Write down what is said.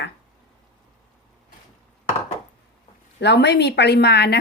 เราไม่มีปริมาณนะ